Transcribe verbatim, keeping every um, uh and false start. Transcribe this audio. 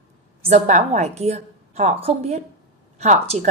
Giông bão ngoài kia, họ không biết. Họ chỉ cần.